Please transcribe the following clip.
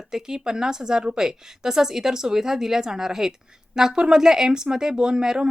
प्रत्येकी 50,000 रुपये तसंच इतर सुविधा दिल्या जाणार आहेत. नागपूरमधल्या एम्समध्ये बोन मॅरो.